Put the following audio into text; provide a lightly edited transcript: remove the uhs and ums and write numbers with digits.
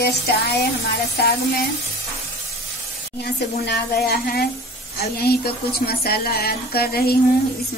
Test आए हमारा साग में। यहाँ से भुना गया है। अब यहीं पे कुछ मसाला ऐड कर रही हूँ। इसमें।